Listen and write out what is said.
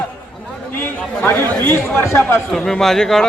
की मागील 20 वर्षापासून तुम्ही माझे काढा.